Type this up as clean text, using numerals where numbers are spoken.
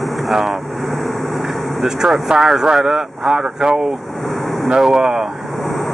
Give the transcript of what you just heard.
This truck fires right up, hot or cold. No.